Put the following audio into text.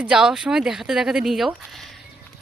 যাওয়ার সময় দেখাতে দেখাতে নিয়ে যাবো।